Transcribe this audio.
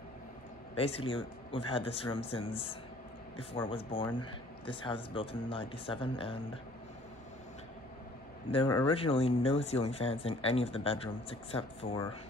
Basically, we've had this room since before I was born. This house is built in 97, and there were originally no ceiling fans in any of the bedrooms except for